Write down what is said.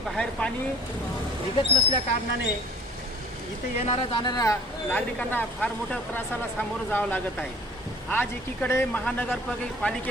बाहेर पाणी निघत नसल्या कारणाने इथे येणाऱ्या जाणाऱ्या नागरिकांना फार मोठ्या त्रासाला सामोरं जावं लागत आहे. आज एकीकडे महानगरपालिके.